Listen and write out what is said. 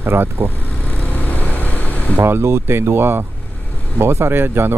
रात को। भालू, तेंदुआ, बहुत सारे जानवर।